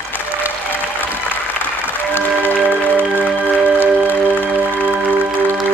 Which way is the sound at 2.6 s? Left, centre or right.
Right.